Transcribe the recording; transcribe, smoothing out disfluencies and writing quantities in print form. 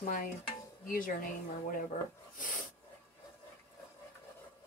My username or whatever.